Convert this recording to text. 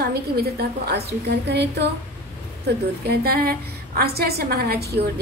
स्वामी की मित्रता को अस्वीकार करे तो दूत कहता है, आश्चर्य से महाराज की ओर।